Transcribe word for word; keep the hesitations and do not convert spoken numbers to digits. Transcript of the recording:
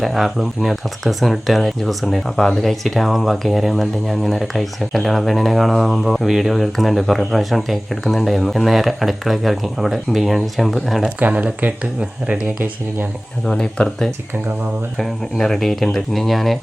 ആപ്പിളും പിന്നെ കസ്കസും ഇട്ട ജ്യൂസ് ഉണ്ട്. അപ്പോൾ അത് കഴിച്ചിട്ടാവാൻ ബാക്കി കാര്യം എന്നിട്ട് ഞാൻ നേരെ കഴിച്ചു. കല്യാണ പെണ്ണിനെ കാണാൻ വീഡിയോ എടുക്കുന്നുണ്ട്, കുറേ പ്രാവശ്യം ടേക്ക് എടുക്കുന്നുണ്ടായിരുന്നു. ഞാൻ നേരെ അടുക്കളയ്ക്ക് ഇറങ്ങി. അവിടെ ബിരിയാണി ചെമ്പ് അവിടെ കനലൊക്കെ ഇട്ട് റെഡിയാക്കി വെച്ചിരിക്കുകയാണ്. അതുപോലെ ഇപ്പുറത്ത് ചിക്കൻ കബാബ് റെഡി ആയിട്ടുണ്ട്. പിന്നെ ഞാൻ.